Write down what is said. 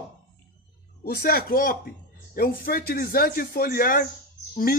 O Ceacrop é um fertilizante foliar.